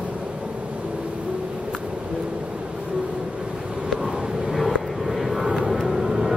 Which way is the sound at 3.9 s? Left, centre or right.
Centre.